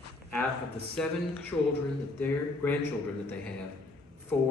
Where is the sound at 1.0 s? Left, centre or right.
Centre.